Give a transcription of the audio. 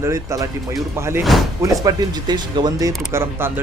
तलाठी मयूर महाले, पोलीस पाटील जितेश गवंदे, तुकाराम तांदळे.